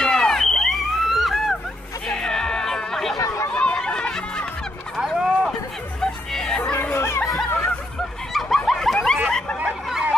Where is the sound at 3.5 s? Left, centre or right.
Centre.